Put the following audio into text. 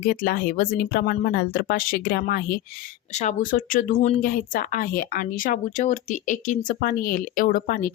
घेतला आहे. वजनी प्रमाण म्हणाल तर 500 ग्रॅम आहे. शाबू स्वच्छ धुवून घ्यायचा आहे आणि शाबूच्या वरती 1 इंच पाणी येईल एवढं पाणी.